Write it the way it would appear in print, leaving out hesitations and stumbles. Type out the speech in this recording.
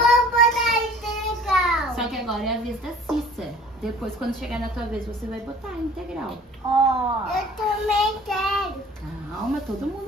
Vou botar integral. Só que agora é a vez da Cissa. Depois, quando chegar na tua vez, você vai botar integral. Oh. Eu também quero. Calma, todo mundo.